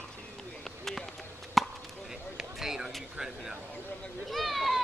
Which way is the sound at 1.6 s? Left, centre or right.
Centre.